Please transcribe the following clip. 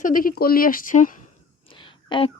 দেখি কলি আসছে। এক।